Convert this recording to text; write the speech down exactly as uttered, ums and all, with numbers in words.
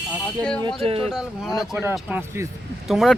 আজকে নিয়েছে মনে করা পাঁচ পিস। তোমরা।